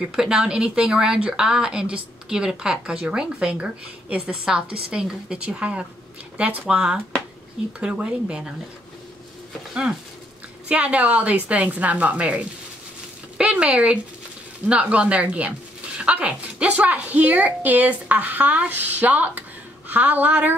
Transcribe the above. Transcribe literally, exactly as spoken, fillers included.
You're putting on anything around your eye, and just give it a pat, because your ring finger is the softest finger that you have. That's why you put a wedding band on it. Mm. See, I know all these things and I'm not married. Been married, not going there again. Okay, this right here is a High Shock highlighter.